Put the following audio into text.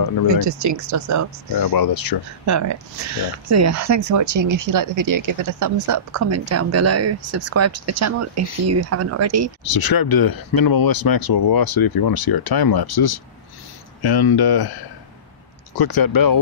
And everything. We just jinxed ourselves. Yeah, well, that's true. All right. Yeah. So yeah, thanks for watching. If you like the video, give it a thumbs up, comment down below, subscribe to the channel if you haven't already. Subscribe to Minimalist Maximal Velocity if you want to see our time lapses. And click that bell.